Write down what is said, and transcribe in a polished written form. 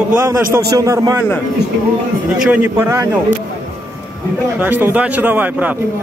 Главное, что все нормально. Ничего не поранил. Так что удачи давай, брат.